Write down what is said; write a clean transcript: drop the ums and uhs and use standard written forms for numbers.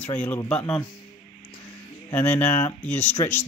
Throw your little button on, and then you stretch